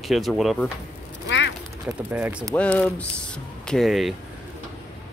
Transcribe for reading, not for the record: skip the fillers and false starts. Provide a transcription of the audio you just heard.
Kids or whatever. Got the bags of webs. Okay.